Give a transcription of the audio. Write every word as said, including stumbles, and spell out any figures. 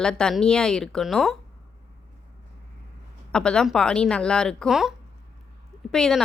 நல்லா தண்ணியாக இருக்கணும், அப்போ தான் பானி நல்லாயிருக்கும். இப்போ இதை.